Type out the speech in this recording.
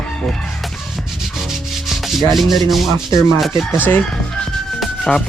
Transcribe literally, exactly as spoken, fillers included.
Galing na rin ng aftermarket kasi. Tapos